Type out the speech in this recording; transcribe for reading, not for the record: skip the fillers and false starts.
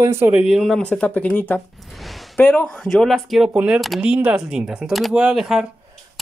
Pueden sobrevivir en una maceta pequeñita, pero yo las quiero poner lindas, lindas. Entonces voy a dejar.